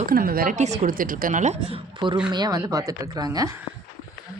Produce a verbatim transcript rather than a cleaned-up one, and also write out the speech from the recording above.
நம்ம வெரைட்டிஸ் கொடுத்துட்ருக்கனால பொறுமையாக வந்து பார்த்துட்ருக்குறாங்க.